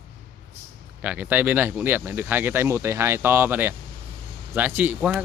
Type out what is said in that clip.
Cả cái tay bên này cũng đẹp này, được hai cái tay 1 tay 2 to và đẹp. Giá trị quá.